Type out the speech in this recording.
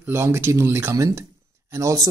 longitudinal ligament, and also